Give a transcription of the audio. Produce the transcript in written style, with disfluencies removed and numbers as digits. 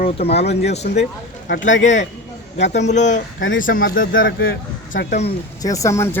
ప్రభుత్వం ఆలోచన చేస్తుంది. అట్లాగే గతంలో కనీస మద్దతు ధరకు చట్టం చేస్తామని.